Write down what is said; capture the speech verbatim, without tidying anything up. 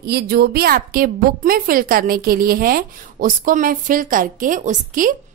ये जो भी आपके बुक में फिल करने के लिए है उसको मैं फिल करके उसकी।